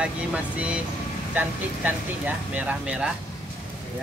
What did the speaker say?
Lagi masih cantik-cantik ya, merah-merah. Ya.